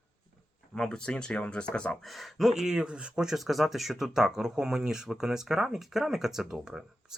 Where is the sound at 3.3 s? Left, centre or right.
Centre.